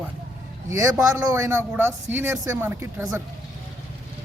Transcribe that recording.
ఏ బార్లో అయినా కూడా సీనియర్సే మనకి ట్రెజర్.